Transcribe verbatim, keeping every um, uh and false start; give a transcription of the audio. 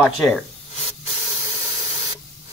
Watch here.